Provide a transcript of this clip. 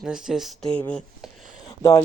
Системі. Далі.